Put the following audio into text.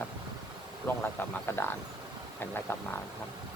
ร่องลายกลับมากระดานแผ่นลายกลับมานะครับ